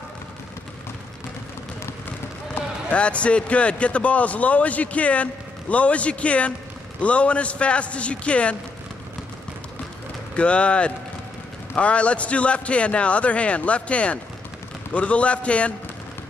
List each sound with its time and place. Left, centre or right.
2.9 s a man's voice: left
10.3 s a man's voice: centre